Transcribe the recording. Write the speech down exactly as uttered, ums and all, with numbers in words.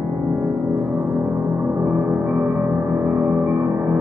(no speech)